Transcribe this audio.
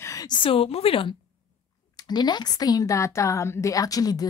So moving on. The next thing that they actually